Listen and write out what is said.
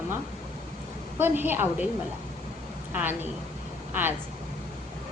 पण हे आवडेल मला. आणि आज.